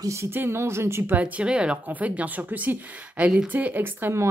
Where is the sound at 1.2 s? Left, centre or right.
Centre.